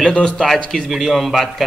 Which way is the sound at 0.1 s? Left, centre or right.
Centre.